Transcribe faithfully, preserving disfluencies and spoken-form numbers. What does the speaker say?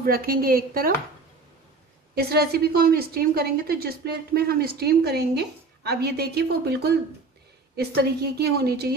रखेंगे एक तरफ। इस रेसिपी को हम स्टीम करेंगे तो जिस प्लेट में हम स्टीम करेंगे, अब ये देखिए वो बिल्कुल इस तरीके की होनी चाहिए।